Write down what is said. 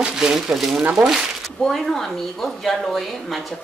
Dentro de una bolsa. Bueno amigos, ya lo he machacado.